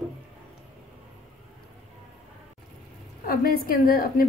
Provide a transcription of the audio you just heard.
अब मैं इसके अंदर अपने